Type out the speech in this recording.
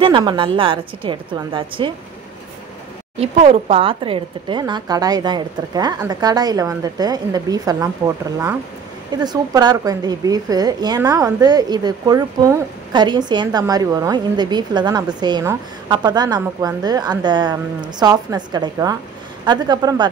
இதை நம்ம நல்லா அரைச்சிட்டு எடுத்து வந்தாச்சு. இப்போ ஒரு பாத்திரம் எடுத்துகிட்டு நான் கடாய் தான் எடுத்திருக்கேன். அந்த கடாயில் வந்துட்டு இந்த பீஃபெல்லாம் போட்டுடலாம். இது சூப்பராக இருக்கும் இந்த பீஃபு. ஏன்னா வந்து இது கொழுப்பும் கறியும் சேர்ந்த மாதிரி வரும். இந்த பீஃபில் தான் நம்ம செய்யணும். அப்போ தான் நமக்கு வந்து அந்த சாஃப்ட்னஸ் கிடைக்கும். அதுக்கப்புறம்.